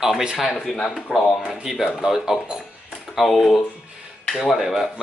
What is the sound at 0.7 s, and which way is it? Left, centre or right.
Speech, centre.